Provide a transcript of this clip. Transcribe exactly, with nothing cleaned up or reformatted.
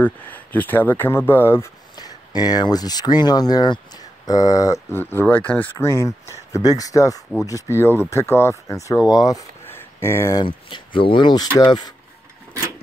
Just have it come above, and with the screen on there, uh, the right kind of screen, the big stuff will just be able to pick off and throw off, and the little stuff.